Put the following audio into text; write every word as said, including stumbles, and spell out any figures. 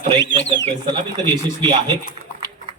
प्रयत्न करतोय. सलामी तर यशस्वी आहे.